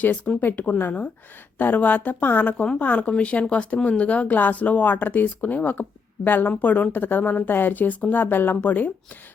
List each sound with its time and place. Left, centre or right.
0.3 s speech: centre
0.8 s speech: left